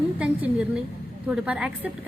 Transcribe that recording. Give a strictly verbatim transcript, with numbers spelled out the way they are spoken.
त्यांचे निर्णय थोडेफार ॲक्सेप्ट.